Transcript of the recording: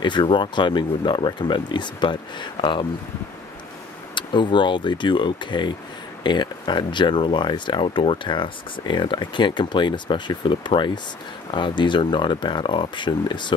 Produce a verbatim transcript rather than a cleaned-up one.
If you're rock climbing, would not recommend these, but um, overall they do okay at, at generalized outdoor tasks, and I can't complain, especially for the price. Uh, these are not a bad option. So.